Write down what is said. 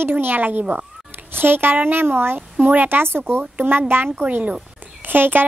ধুনীয়া লাগিব। সেইকাৰণে মই মোৰ এটা চকু তোমাক দান কৰিলোঁ। সেইকাৰণে।